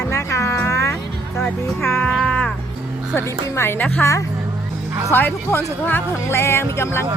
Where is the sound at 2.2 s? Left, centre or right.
Centre.